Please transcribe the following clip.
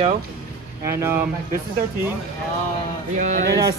And this is their team. And then